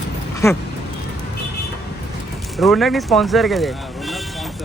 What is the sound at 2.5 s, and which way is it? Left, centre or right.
Speech, centre.